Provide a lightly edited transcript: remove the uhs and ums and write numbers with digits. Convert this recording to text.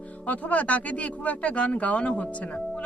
অথবা তাকে দিয়ে খুব একটা গান গাওয়ানো হচ্ছে না।